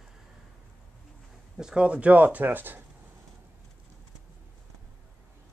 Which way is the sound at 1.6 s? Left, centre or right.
Centre.